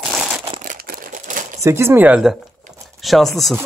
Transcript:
8 mi geldi? Şanslısın.